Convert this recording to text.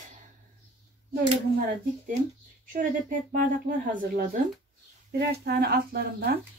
Böyle bunlara diktim. Şöyle de pet bardaklar hazırladım. Birer tane altlarından.